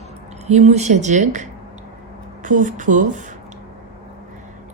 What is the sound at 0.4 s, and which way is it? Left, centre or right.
Speech, centre.